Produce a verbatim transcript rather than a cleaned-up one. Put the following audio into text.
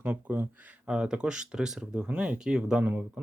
Кнопкою, а також три серводвигуни, які в даному виконанні.